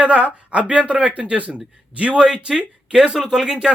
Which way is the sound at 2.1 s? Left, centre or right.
Right.